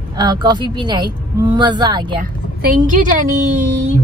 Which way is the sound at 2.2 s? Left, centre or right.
Right.